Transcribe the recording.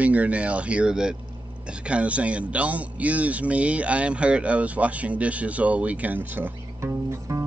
Fingernail here that is kind of saying, don't use me, I am hurt, I was washing dishes all weekend, so.